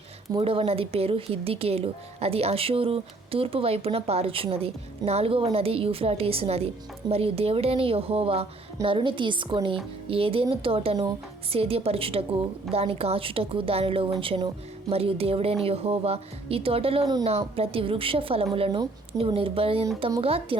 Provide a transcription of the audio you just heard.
మూడవ నది పేరు హిద్దెకెలు, అది అష్షూరు తూర్పు వైపున పారుచున్నది. నాలుగవ నది యూఫ్రటీసు నది. మరియు దేవుడైన యెహోవా నరుని తీసుకొని ఏదెను తోటను సేద్యపరచుటకు దాని కాచుటకు దానిలో ఉంచెను. మరియు దేవుడైన యెహోవా, ఈ తోటలోనున్న ప్రతి వృక్ష ఫలములను నీవు నిర్భయంతముగా.